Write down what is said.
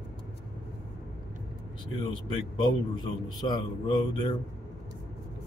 See those big boulders on the side of the road there?